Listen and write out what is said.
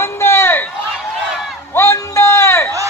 Vande Vande.